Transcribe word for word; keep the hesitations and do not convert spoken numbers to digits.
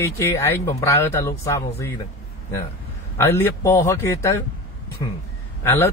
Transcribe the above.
ជេរឯងបំរើតែលោកសំរងស៊ីហ្នឹងហើយ លៀបពោឲ្យគេទៅឥឡូវ។